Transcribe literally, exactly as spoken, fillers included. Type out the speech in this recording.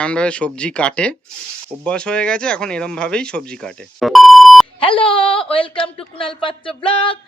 এমনভাবে সবজি কাটে, অভ্যাস হয়ে গেছে, এখন এরমভাবেই সবজি কাটে। Hello, welcome to Kunal Patra blog.